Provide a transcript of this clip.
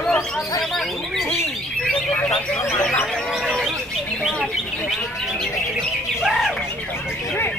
Kunci.